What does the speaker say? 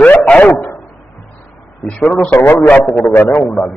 Way out. ఈశ్వరుడు సర్వవ్యాపకుడుగానే ఉండాలి.